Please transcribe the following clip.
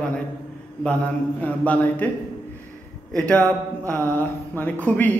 বানাইতে। এটা মানে খুবই।